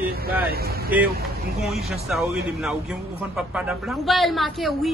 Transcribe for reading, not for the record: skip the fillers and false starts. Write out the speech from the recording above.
Bay. E m gon ijans la ou rele m la, ou gen ou vann pap padap la? Ou pa wè l make wi.